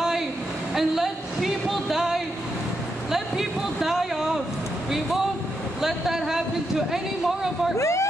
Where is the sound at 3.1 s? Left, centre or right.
Centre.